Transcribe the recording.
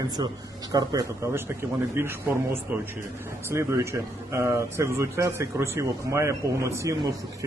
Шкарпеток, але ж таки вони більш формоустойчиві. Слідуюче, це взуття, цей кросівок має повноцінну.